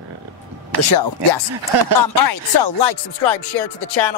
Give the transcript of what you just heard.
The show, yes. All right, so like, subscribe, share to the channel.